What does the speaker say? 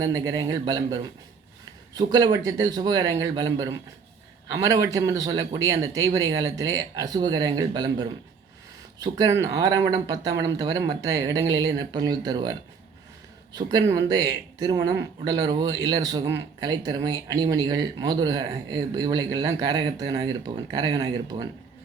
அந்த கிரகங்கள் பலம் பெறும். சுக்கலபட்சத்தில் சுபகிரகங்கள் பலம் பெறும். அமரபட்சம் என்று சொல்லக்கூடிய அந்த தேய்பிறை காலத்திலே அசுப கிரகங்கள் பலம் பெறும். சுக்கிரன் 6ஆம் இடம் 10ஆம் இடம் தவிர மற்ற இடங்களிலே நற்பலன்கள் தருவார். சுக்கிரன் திருமணம், உடலுறவு, இல்லற சுகம், கலைத்திறமை, அணிமணிகள், மாதுரக இவைகளுக்கெல்லாம் காரகனாக இருப்பவன்.